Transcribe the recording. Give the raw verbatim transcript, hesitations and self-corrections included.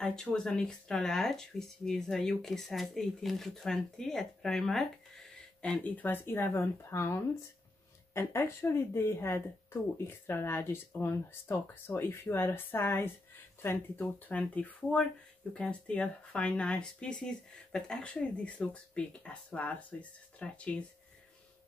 I chose an extra large, which is a U K size eighteen to twenty at Primark, and it was eleven pounds. And actually they had two extra larges on stock, so if you are a size twenty-two, twenty-four, you can still find nice pieces, but actually this looks big as well, so it stretches.